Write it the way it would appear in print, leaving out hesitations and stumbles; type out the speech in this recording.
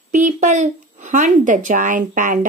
People hunt the giant panda.